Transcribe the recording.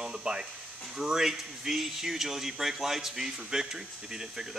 On the bike. Great V, huge LED brake lights, V for victory, if you didn't figure that.